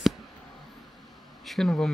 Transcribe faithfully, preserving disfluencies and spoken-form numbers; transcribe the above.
Acho que eu não vou.